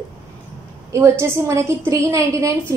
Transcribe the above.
ఇవి వచ్చేసి మనకి 399 ఫ్రీ.